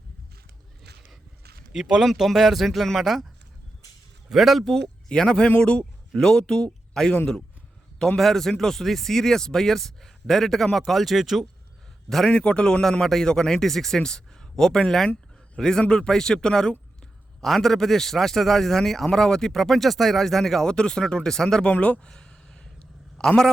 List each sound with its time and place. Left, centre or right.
1.7 s speech: centre
4.3 s speech: centre
5.0 s a man's voice: centre
12.0 s a man's voice: centre